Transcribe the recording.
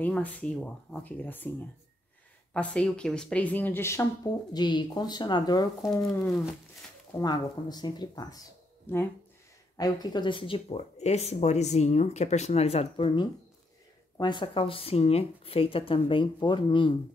Bem macio, ó. Ó que gracinha. Passei o quê? O sprayzinho de shampoo, de condicionador com água, como eu sempre passo, né? Aí, o que que eu decidi pôr? Esse bodyzinho, que é personalizado por mim, com essa calcinha feita também por mim.